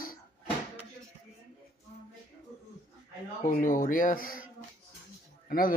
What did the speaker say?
Julio Urías. Another.